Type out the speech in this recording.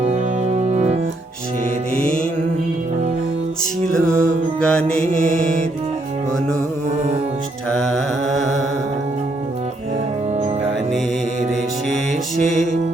সেদিন ছিল গানের অনুষ্ঠান, গানের শেষে।